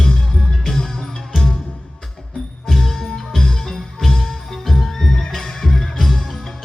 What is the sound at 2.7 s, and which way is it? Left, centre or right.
Music, centre.